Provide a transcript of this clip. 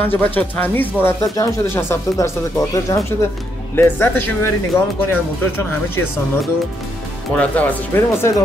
بچه‌ها تمیز مرتب جمع شده، 60 70% کارتر جمع شده. لذتش می‌بری نگاه می‌کنی از موتور، چون همه چی استاندارد و مرتب هستش. بریم واسه.